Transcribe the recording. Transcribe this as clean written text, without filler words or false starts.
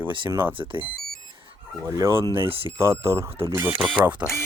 18-й. Хвальонний секатор, хто любить Прокрафта.